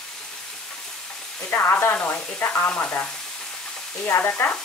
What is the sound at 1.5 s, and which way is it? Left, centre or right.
Speech, left.